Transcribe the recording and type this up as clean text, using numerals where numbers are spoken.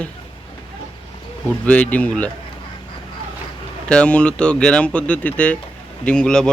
ফুটবে এই ডিমগুলা। এটা মূলত গ্রাম পদ্ধতিতে ডিমগুলা।